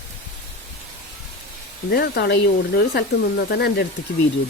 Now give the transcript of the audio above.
ഇത് തവണ ഈ ഓടുന്ന ഒരു സ്ഥലത്ത് നിന്നാൽ തന്നെ എന്റെ അടുത്തേക്ക് വരും.